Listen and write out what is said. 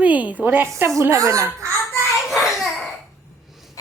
ওর একটা ভুল হবে না। খাতা এখানে।